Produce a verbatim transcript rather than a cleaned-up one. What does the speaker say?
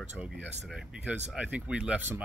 Saratoga yesterday because I think we left some.